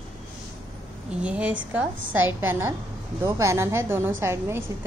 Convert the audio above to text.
ये है इसका साइड पैनल, दो पैनल है दोनों साइड में इसी।